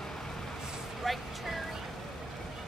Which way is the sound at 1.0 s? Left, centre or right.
Centre.